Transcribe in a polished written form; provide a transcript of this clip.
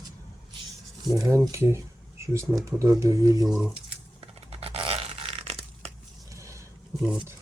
Легенький, щось наподобі велюру. От.